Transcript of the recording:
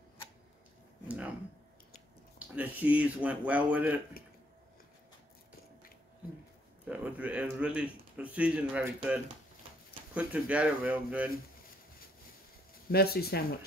You know, the cheese went well with it. So it was really seasoned very good. Put together real good. Messy sandwich.